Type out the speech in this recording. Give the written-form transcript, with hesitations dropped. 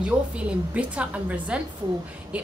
You're feeling bitter and resentful, it